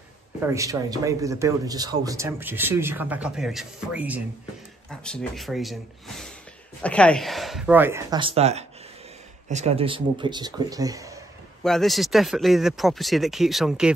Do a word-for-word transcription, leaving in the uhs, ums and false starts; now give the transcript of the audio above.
Very strange. Maybe the building just holds the temperature. As soon as you come back up here, it's freezing. Absolutely freezing. Okay, right, that's that. Let's go and do some more pictures quickly. Well, this is definitely the property that keeps on giving.